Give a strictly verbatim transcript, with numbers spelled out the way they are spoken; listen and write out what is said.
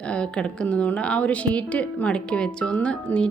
കിടക്കുന്നതുകൊണ്ട് ആ ഒരു ഷീറ്റ് മടക്കി വെച്ച് ഒന്ന്.